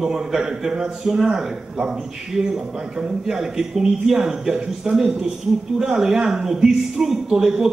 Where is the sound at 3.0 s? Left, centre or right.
Centre.